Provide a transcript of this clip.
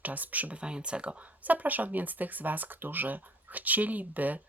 Czas przybywającego. Zapraszam więc tych z Was, którzy chcieliby